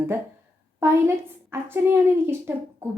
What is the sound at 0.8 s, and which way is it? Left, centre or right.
A woman's voice, right.